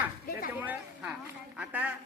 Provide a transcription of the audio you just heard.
त्याच्यामुळे हा आता.